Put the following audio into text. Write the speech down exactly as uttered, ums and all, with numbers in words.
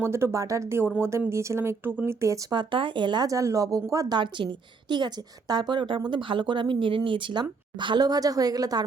মধ্যে একটু বাটার দিয়ে ওর মধ্যে আমি দিয়েছিলাম একটুখানি তেজপাতা, এলাচ আর লবঙ্গ আর দারচিনি, ঠিক আছে। তারপরে ওটার মধ্যে ভালো করে আমি নেড়ে নিয়েছিলাম। ভালো ভাজা হয়ে গেলে তার।